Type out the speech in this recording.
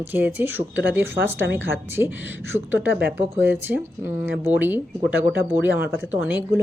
খেয়েছি। শুক্তোটা দিয়ে ফার্স্ট আমি খাচ্ছি। শুক্তোটা ব্যাপক হয়েছে। বড়ি, গোটা গোটা বড়ি, আমার পাতে তো অনেকগুলো।